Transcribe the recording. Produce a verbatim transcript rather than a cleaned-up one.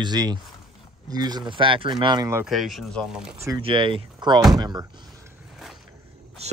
Z using the factory mounting locations on the two J cross member.